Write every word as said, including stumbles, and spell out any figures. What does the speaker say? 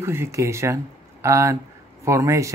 Liquefaction and formation.